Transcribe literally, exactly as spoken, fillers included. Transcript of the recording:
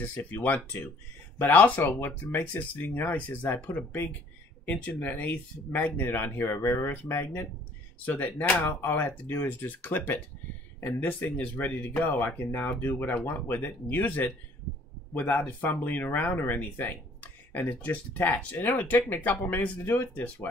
This if you want to. But also, what makes this thing nice is I put a big inch and an eighth magnet on here, a rare earth magnet, so that now all I have to do is just clip it, and this thing is ready to go. I can now do what I want with it and use it without it fumbling around or anything. And it's just attached. And it only took me a couple minutes to do it this way.